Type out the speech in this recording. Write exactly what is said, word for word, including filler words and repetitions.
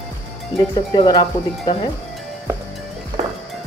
देख सकते हो अगर आपको दिखता है।